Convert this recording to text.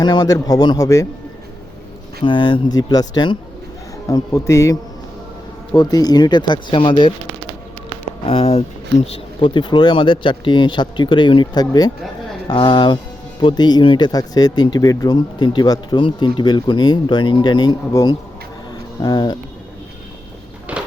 এখানে আমাদের ভবন হবে G+10। প্রতি প্রতি ইউনিটে থাকছে আমাদের, প্রতি ফ্লোরে আমাদের 4টি 7টি করে ইউনিট থাকবে। প্রতি ইউনিটে থাকছে 3টি বেডরুম, 3টি বাথরুম, 3টি balcony, dining এবং।